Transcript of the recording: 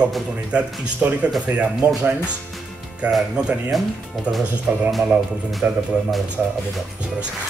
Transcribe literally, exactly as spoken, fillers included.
Oportunitat històrica que feia molts anys que no teníem. Moltes gràcies per donar-me l'oportunitat de poder-me adreçar a vosaltres. Gràcies.